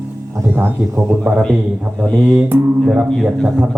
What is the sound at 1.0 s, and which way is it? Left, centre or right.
Speech, centre.